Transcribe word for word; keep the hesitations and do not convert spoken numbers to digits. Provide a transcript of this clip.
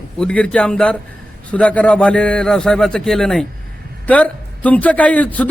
उदगीरचे आमदार सुधाकरराव भालेराव साहेबाचं केलं नाही, तर तुमचं काही सुद्धा.